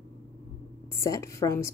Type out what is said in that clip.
set from